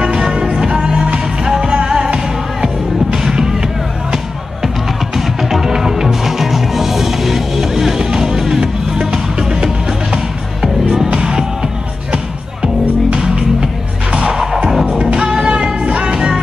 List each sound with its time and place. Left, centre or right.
0.0 s music: centre
5.1 s music: centre
10.6 s music: centre
11.1 s music: right
13.2 s music: centre
14.9 s music: right